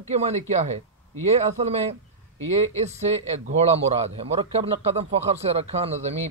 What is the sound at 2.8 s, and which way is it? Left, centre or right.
A man's voice, centre.